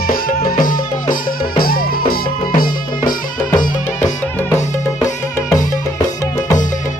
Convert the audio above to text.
(no speech)